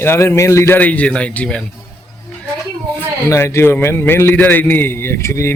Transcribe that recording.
এনাদের main leader এই যে nighty man, nighty man main leader ইনি অ্যাকচুয়ালি।